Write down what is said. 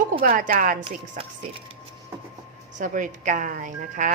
ครูบาอาจารย์สิ่งศักดิ์สิทธิ์ Spirit Guide นะคะ